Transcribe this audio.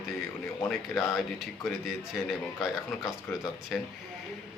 উনি অনেকের আইডি ঠিক করে দিয়েছেন এবং এখনও কাজ করে যাচ্ছেন।